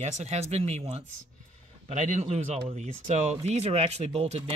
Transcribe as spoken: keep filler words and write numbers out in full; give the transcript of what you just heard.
Yes, it has been me once, but I didn't lose all of these. So these are actually bolted down.